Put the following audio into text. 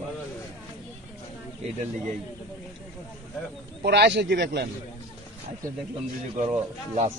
এইটার লিগেই। পরে আইসে কি দেখলেন? আচ্ছা, দেখলাম যে ঘর লাশ।